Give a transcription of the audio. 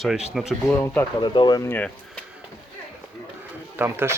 Przejść, znaczy górą tak, ale dołem nie. Tam też.